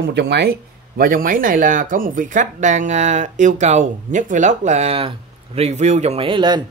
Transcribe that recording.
Một dòng máy, và dòng máy này là có một vị khách đang yêu cầu Nhất Vlog là review dòng máy này lên.